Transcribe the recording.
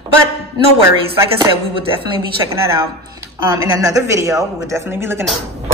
But no worries. Like I said, we will definitely be checking that out in another video. We will definitely be looking at.